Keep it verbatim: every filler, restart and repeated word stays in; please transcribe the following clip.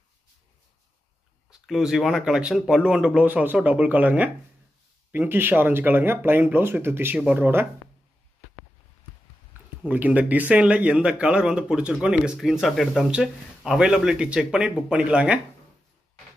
எக்ஸ்க்ளூசிவான collection. Pallu and blouse also double கலருங்க. Pinkish orange கலருங்க. Plain blouse with tissue பார்டரோட. உங்களுக்கு இந்த டிசைனில் எந்த கலர் வந்து பிடிச்சிருக்கோ நீங்கள் ஸ்க்ரீன்ஷாட் எடுத்து அமிச்சு அவைலபிலிட்டி செக் பண்ணி புக் பண்ணிக்கலாங்க.